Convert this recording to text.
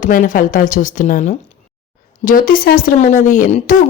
అద్భుతమైన ఫలితాలు చూస్తున్నాను. జ్యోతిశాస్త్రం అనేది ఎంతో.